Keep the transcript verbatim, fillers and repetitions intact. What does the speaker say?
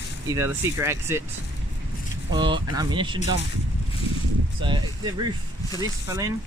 Either the secret exit or an ammunition dump. So the roof for this fell in.